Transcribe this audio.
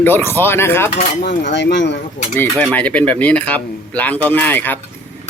โดนเคาะนะครับ โดนเคาะมั่งอะไรมั่งนะครับผม นี่ถ้วยใหม่จะเป็นแบบนี้นะครับ ล้างก็ง่ายครับ